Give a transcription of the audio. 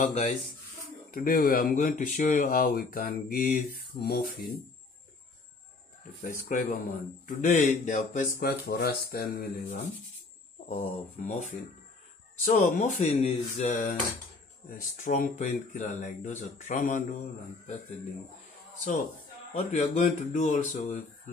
Guys, today I am going to show you how we can give morphine, the prescribed amount. Today they have prescribed for us 10 milligrams of morphine. So morphine is a strong painkiller like those of tramadol and pethidine. So what we are going to do also, we've